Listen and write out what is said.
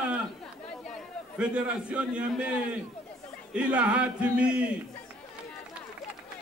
Fédération Niamey, Ila Hatimi.